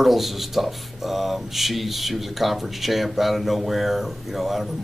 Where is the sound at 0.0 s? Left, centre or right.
Centre.